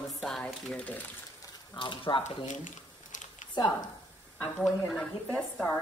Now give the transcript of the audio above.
The side here that I'll drop it in. So I go ahead and I hit that start.